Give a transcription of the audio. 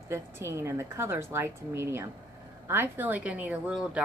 15, and the color's light to medium. I feel like I need a little darker.